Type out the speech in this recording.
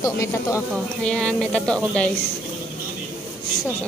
May tato ako. Ayan, may tato ako, guys. So,